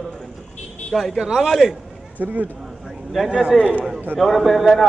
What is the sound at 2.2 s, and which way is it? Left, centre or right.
Speech, right.